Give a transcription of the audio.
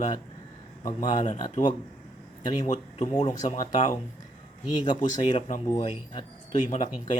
Lahat magmahalan at huwag kalimot tumulong sa mga taong nahihigapos sa hirap ng buhay at ito'y malaking kaya.